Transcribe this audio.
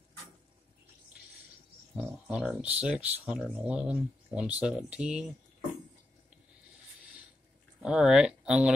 106, 111, 117. Alright, I'm going